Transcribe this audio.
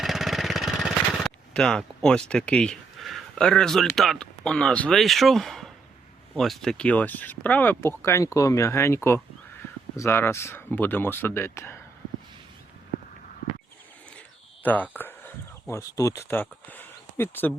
Так, ось такий результат у нас вийшов. Ось такі ось справи, пухкенько, м'ягенько. Зараз будемо садити. Так, ось тут так. Від